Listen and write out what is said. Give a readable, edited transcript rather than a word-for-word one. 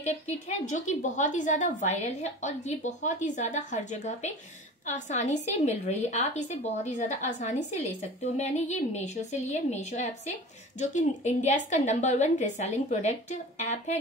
Makeup kit है जो कि बहुत ही ज़्यादा वायरल है और ये बहुत ही ज़्यादा हर जगह पे आसानी से मिल रही है। आप इसे बहुत ही ज़्यादा आसानी से ले सकते हो। मैंने ये मीशो से लिया है, मीशो ऐप से, जो कि इंडिया का number 1 reselling product app है।